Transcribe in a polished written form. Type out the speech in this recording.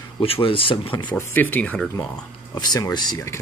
which was 7.4 1500 mAh of similar CI.